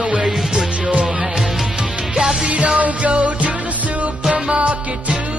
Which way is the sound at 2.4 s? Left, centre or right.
Right.